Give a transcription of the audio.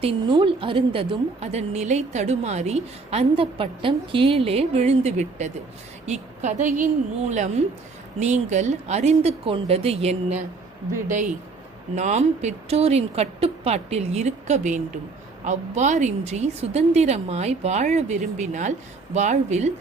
நூல் அறுந்ததும் அதன் நிலை தடுமாறி அந்த பட்டம் கீழே விழுந்துவிட்டது. இக்கதையின் மூலம் நீங்கள் அறிந்து கொண்டது என்ன? விடை: நாம் பெற்றோரின் கட்டுப்பாட்டில் இருக்க வேண்டும். அவ்வாறின்றி சுதந்திரமாய் வாழ விரும்பினால் வாழ்வில்.